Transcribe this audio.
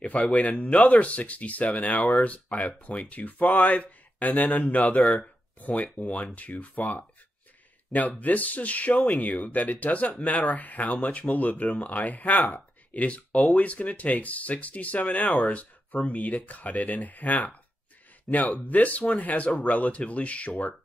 If I wait another 67 hours, I have 0.25, and then another 0.125. Now, this is showing you that it doesn't matter how much molybdenum I have. It is always going to take 67 hours for me to cut it in half. Now, this one has a relatively short